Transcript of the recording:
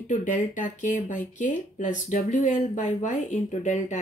Into delta K by K plus WL by Y into delta.